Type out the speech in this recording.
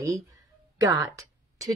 Got to